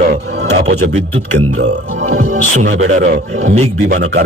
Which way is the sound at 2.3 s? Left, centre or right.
Right.